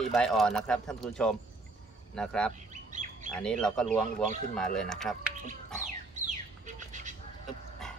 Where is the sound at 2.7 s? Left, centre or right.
Right.